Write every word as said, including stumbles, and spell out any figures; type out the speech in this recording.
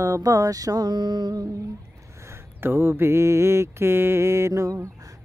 বাসন, তবে কেন?